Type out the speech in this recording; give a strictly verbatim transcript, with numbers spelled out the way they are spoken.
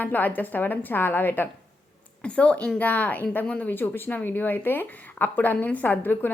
దాంట్లో అడ్జస్ట్ అవ్వడం చాలా బెటర్. సో ఇంకా ఇంతకుముందు చూపించిన వీడియో అయితే అప్పుడు అన్నీ సర్దుకున్న.